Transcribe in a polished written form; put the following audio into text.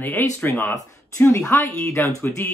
The A string off, tune the high E down to a D,